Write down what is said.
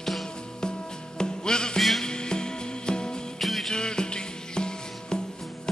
With a view to eternity.